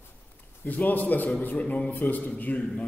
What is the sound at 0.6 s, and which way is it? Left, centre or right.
A man's voice, left.